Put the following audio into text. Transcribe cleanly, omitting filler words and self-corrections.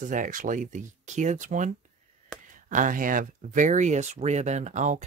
Is actually the kids one. I have various ribbon, all